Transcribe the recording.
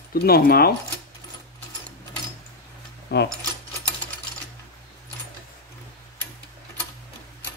Tudo normal. Ó.